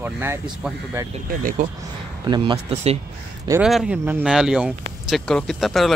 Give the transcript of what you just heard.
और मैं इस पॉइंट पर बैठ करके देखो अपने मस्त से देख रहे हो यार, मैं नया लिया हूँ, चेक करो कितना प्यारा।